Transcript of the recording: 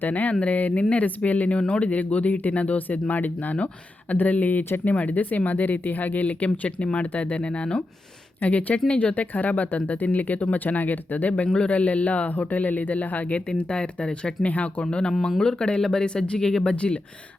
ಅಂದರೆ ನಿನ್ನೆ ರೆಸಿಪಿಯಲ್ಲಿ ನೀವು ನೋಡಿದಿರಿ, ಗೋಧಿ ಹಿಟ್ಟಿನ ದೋಸೆದು ಮಾಡಿದ್ದು ನಾನು. ಅದರಲ್ಲಿ ಚಟ್ನಿ ಮಾಡಿದ್ದೆ. ಸೇಮ್ ಅದೇ ರೀತಿ ಹಾಗೆ ಇಲ್ಲಿ ಕೆಂಪು ಚಟ್ನಿ ಮಾಡ್ತಾ ಇದ್ದೇನೆ ನಾನು. ಹಾಗೆ ಚಟ್ನಿ ಜೊತೆ ಖರಾಬಾತ್ ಅಂತ ತಿನ್ನಲಿಕ್ಕೆ ತುಂಬ ಚೆನ್ನಾಗಿರ್ತದೆ. ಬೆಂಗಳೂರಲ್ಲೆಲ್ಲ ಹೋಟೆಲಲ್ಲಿ ಇದೆಲ್ಲ ಹಾಗೆ ತಿಂತಾ ಇರ್ತಾರೆ ಚಟ್ನಿ ಹಾಕ್ಕೊಂಡು. ನಮ್ಮ ಮಂಗಳೂರು ಕಡೆ ಎಲ್ಲ ಬರೀ ಸಜ್ಜಿಗೆಗೆ ಬಜ್ಜಿಲ್.